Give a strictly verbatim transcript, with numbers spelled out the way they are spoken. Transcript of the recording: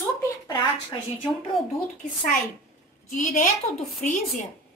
Super prática, gente. É um produto que sai direto do freezer.